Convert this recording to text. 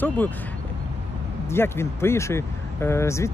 Особою, як він пише, звідки.